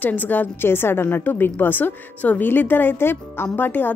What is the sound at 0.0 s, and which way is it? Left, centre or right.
A woman's voice, left.